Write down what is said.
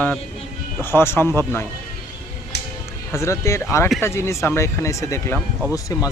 হওয়া সম্ভব নয়। হজরতের আর একটা জিনিস আমরা এখানে এসে দেখলাম, অবশ্যই।